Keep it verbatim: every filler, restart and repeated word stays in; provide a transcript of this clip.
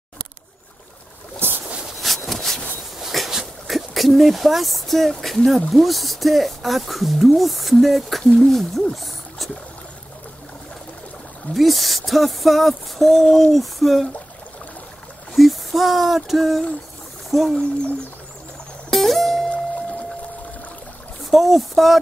Knebaste, knabuste, akdufne, knuwuste. Vistafa fofe, hifate fo. Fofa.